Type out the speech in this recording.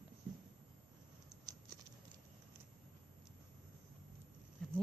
แบบนี้